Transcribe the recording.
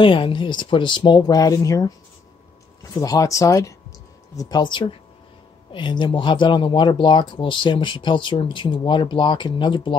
Plan is to put a small rad in here for the hot side of the Pelzer, and then we'll have that on the water block. We'll sandwich the Pelzer in between the water block and another